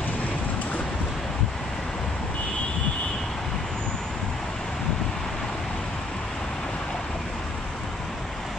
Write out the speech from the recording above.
(no speech)